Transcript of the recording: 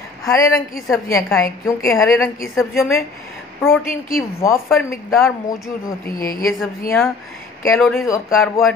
हरे रंग की सब्जियां खाएं, क्योंकि हरे रंग की सब्जियों में प्रोटीन की वाफर मिकदार मौजूद होती है। ये सब्जियां कैलोरीज और कार्बोहाइड्रेट।